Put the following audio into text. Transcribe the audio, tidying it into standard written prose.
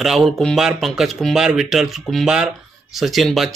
Rahul Kumbhar, Pankaj Kumbhar, Vitthal Kumbhar, Sachin.